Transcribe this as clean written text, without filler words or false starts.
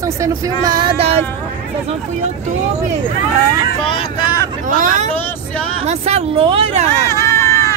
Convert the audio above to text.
Estão sendo filmadas. Vocês vão pro YouTube. Pipoca, pipoca doce, ó. Nossa loira.